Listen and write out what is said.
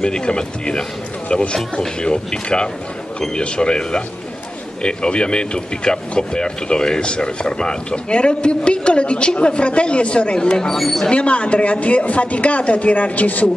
Domenica mattina andavo su con il mio pick-up, con mia sorella, e ovviamente un pick-up coperto doveva essere fermato. Ero il più piccolo di 5 fratelli e sorelle. Mia madre ha faticato a tirarci su.